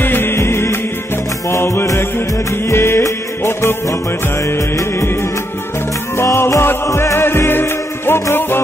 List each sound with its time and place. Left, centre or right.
0.0 s music: left
4.5 s music: left
6.1 s music: left